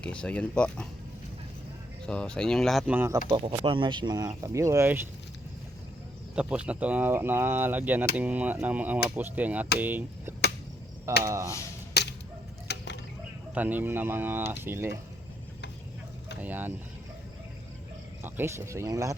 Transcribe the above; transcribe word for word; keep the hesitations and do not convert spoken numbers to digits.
Okay, so yun po. So sa inyong lahat mga kapwa ko ka-farmers, mga ka-viewers, tapos na to, nalagyan natin mga, ng mga, mga poste ang ating uh, tanim na mga sili. Ayan. Okay, so sa inyong lahat.